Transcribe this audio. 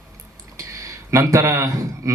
ನಂತರ.